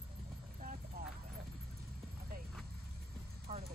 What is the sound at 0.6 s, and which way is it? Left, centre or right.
Vehicle, right.